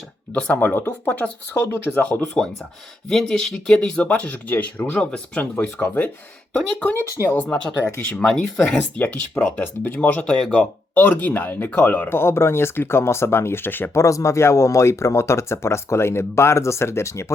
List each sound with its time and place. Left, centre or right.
0.3 s speech: centre
1.5 s speech: left
2.2 s speech: centre
4.9 s speech: centre
8.2 s speech: centre
9.4 s speech: left
10.5 s speech: centre
11.0 s speech: left
13.9 s speech: left